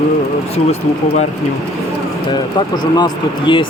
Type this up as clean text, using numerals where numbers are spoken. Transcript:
всю листову поверхню. Також у нас тут є.